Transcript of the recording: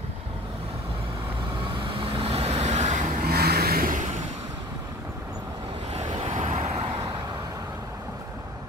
(no speech)